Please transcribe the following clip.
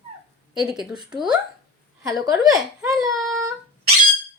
এদিকে দুষ্টু, হ্যালো করবে, হ্যালো।